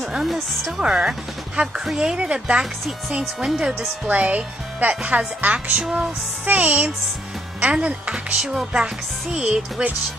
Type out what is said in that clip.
Who own the store have created a Backseat Saints window display that has actual saints and an actual back seat, which